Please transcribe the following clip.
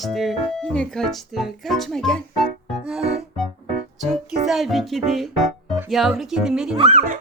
Kaçtı. Yine kaçtı. Kaçma gel. Ha, çok güzel bir kedi. Yavru kedi Melina dur.